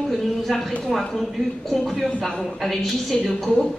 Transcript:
Que nous nous apprêtons à conclure avec JCDecaux.